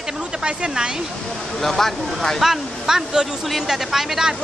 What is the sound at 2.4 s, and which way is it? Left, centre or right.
Speech, centre.